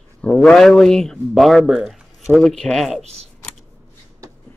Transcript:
Riley Barber for the Caps.